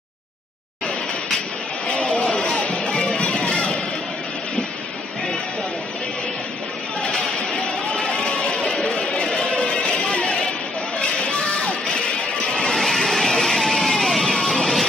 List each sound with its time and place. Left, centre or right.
1.9 s music: left
7.0 s a sound: left
12.7 s vehicle: centre